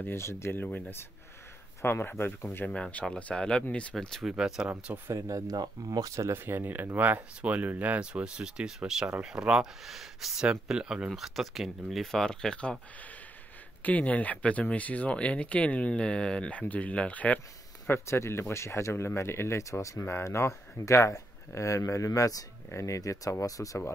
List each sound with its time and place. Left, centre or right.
0.0 s speech: left
2.5 s speech: centre
4.3 s speech: centre
4.6 s speech: right
5.1 s speech: right; by 17.4 s centre
17.8 s speech: left